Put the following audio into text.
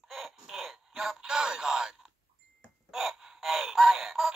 This is your Charizard. It's a fire.